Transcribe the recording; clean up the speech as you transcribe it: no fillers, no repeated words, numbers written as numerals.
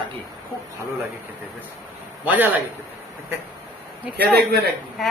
লাগে, খুব ভালো লাগে খেতে, বেশ মজা লাগে খেতে। খেয়ে দেখবেন একদিন।